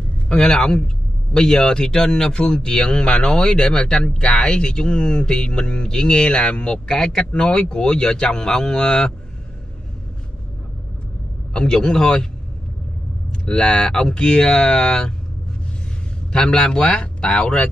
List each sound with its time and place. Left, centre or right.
0.3 s speech: centre
11.5 s speech: centre
13.3 s speech: centre
16.3 s speech: centre